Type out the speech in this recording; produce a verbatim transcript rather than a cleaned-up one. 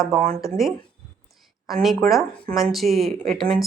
బాగుంటుంది. అన్నీ కూడా మంచి విటమిన్స్.